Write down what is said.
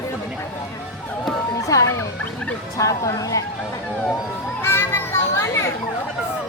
ไม่ใช่ ช้างตัวนี้แหละ ตามันร้อนอ่ะ